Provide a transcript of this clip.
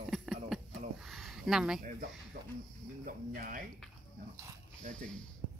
Alo, alo. Nằm đây. Giọng, giọng nhưng giọng nhái. Đó. Để chỉnh.